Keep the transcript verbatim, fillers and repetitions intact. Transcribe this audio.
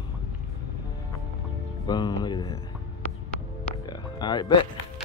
Boom, look at that. Yeah. All right, bet.